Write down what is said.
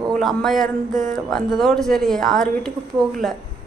போகல. அம்மா இறந்து வந்ததோடு சரி, யார் வீட்டுக்கும் போகல.